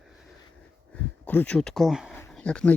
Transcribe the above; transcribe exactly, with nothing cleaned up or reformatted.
Króciutko, jak naj.